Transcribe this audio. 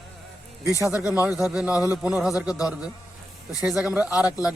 20,000 করে মানুষ ধরবে, না হলে 15,000 করে ধরবে। তো সেই জায়গায় আমরা আর 1 লাখ।